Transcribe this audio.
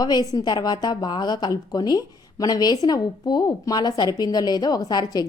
వేసిన తర్వాత బాగా కలుపుకొని మనం వేసిన ఉప్పు ఉప్మాలో సరిపోయిందో లేదో ఒకసారి చెక్.